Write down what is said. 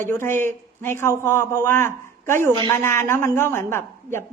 ยุทธ์ให้เข้าข้อเพราะว่าก็อยู่กันมานานนะมันก็เหมือนแบบอย่า